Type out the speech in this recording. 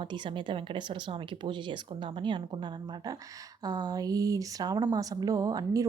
సమేత వెంకటేశ్వర స్వామికి పూజ చేసుకుందామని అనుకున్నాను అనమాట. ఈ శ్రావణ మాసంలో అన్ని.